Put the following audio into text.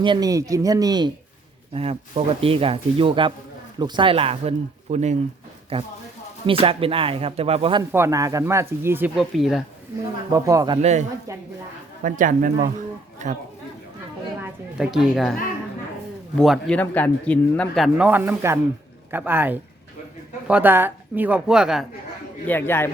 เฮียนนี่กินเฮียนนี่นะครับ ปกติก็สิอยู่กับลูกชายหล่าเพิ่นผู้หนึ่งกับมีศักดิ์เป็นอ้ายครับ แต่ว่าบ่ทันพ้อหน้ากันมาสิ20กว่าปีแล้วบ่พ้อกันเลย วันจันทร์พุ่นละ วันจันทร์แม่นบ่ครับ ก็เลยว่าสิ ตะกี้ก็บวชอยู่นำกันกินนำกันนอนนำกันกับอ้ายพอตามีครอบครัวก็แยกย้าย